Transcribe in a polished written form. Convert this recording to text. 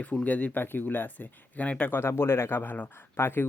ফুলগাজীর পাখিগুলো আছে। এখানে একটা কথা বলে রাখা ভালো, পাখি।